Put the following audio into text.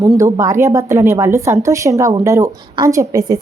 ముందు భార్యాభర్తలు అనే వాళ్ళు సంతోషంగా ఉండరు అని చెప్పేసి.